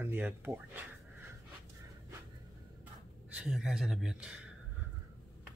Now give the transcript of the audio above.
The airport. See you guys in a bit.